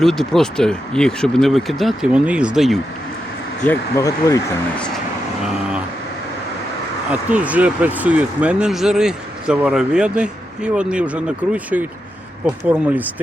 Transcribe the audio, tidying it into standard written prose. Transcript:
Люди просто їх, щоб не викидати, вони їх здають як благотворительність. А тут вже працюють менеджери, товароведи, і вони вже накручують по формулі.